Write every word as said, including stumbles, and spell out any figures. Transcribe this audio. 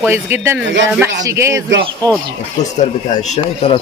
كويس جدا، ده محشي جاهز مش فاضي. ال coaster بتاع الشاي ثلاث.